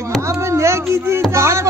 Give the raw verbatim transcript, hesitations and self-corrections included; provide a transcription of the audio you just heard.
अब नेगी जी।